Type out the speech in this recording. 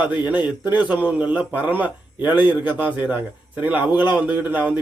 ஏன்னா எத்தனையோ சமூகங்களில் பரம ஏழையும் இருக்கத்தான் செய்கிறாங்க. சரிங்களா? அவங்களாம் வந்துக்கிட்டு நான் வந்து